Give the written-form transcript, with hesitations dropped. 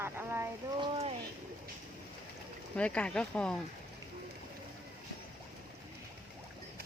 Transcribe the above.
อะไรด้วย บรรยากาศก็คลอง